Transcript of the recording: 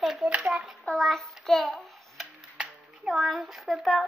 This is the last dish. I want to flip out.